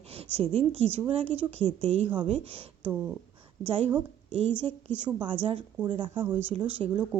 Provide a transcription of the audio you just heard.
সেদিন কিছু না কিছু খেতেই হবে। তো যাই হোক, এই যে কিছু বাজার করে রাখা হয়েছিল সেগুলো।